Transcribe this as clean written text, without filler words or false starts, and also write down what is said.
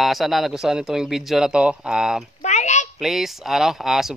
Sana nagustuhan nito yung video na to. Balik! Please,